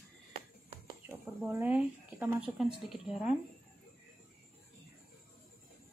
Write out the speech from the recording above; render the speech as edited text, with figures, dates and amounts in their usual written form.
Chopper boleh, kita masukkan sedikit garam.